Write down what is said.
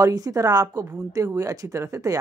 और इसी तरह आपको भूनते हुए अच्छी तरह से तैयार।